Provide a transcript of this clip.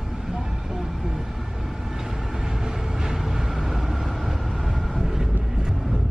Platform 4.